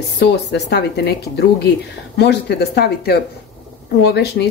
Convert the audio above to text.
Sos da stavite neki drugi, možete da stavite u ove